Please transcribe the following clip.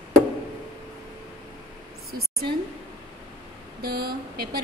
So the paper.